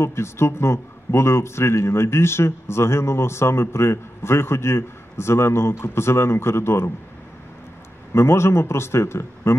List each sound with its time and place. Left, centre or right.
0.0 s speech: left
8.1 s speech: left